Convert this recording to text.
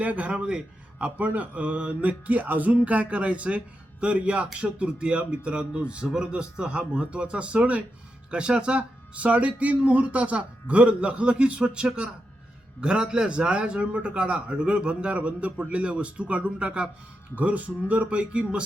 घरामध्ये आपण नक्की अजून काय करायचंय, तर या अक्षय तृतीया मित्रांनो जबरदस्त हा महत्वाचा सण आहे. कशाचा? 3.5 मुहूर्ताचा. घर लखलखीत स्वच्छ करा, घरातल्या जाळ्या जळमट काढा, अडगळ भंगार बंद पडलेल्या वस्तू काढून टाका, घर सुंदरपैकी मस्त.